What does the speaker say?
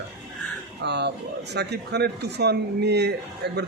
সাকিব খানের তুফান নিয়ে একবার।